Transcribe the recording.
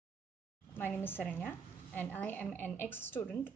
My name is Saranya and I am an ex-student